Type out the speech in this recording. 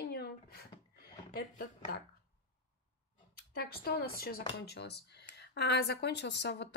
Это так. Так, что у нас еще закончилось? Закончился вот